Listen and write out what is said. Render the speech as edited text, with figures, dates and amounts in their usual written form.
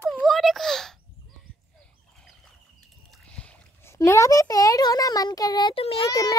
वो देखो, मेरा भी पैर धोना मन कर रहा है, तो मैं कैमरा।